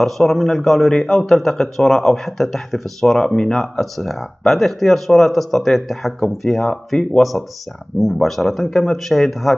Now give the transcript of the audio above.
صورة من الجاليري أو تلتقط صورة أو حتى تحذف الصورة من الساعة. بعد اختيار صورة تستطيع التحكم فيها في وسط الساعة مباشرة كما تشاهد.